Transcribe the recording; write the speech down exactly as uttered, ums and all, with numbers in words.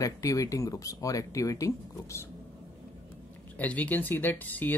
Activating groups or activating groups. As we can see that C.